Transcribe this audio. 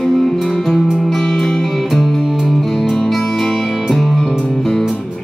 (no speech)